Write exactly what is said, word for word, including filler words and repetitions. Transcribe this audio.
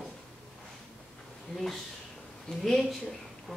Лишь вечер.